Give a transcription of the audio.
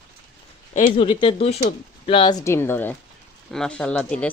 এই ঝুড়িতে 200 প্লাস ডিম ধরে মাশাআল্লাহ দিলে।